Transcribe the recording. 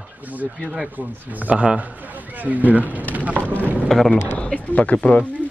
Como de piedra con su... Ajá. Sí. Mira. Agárralo. Para que pruebe.